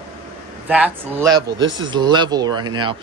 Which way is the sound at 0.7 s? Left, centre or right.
Centre.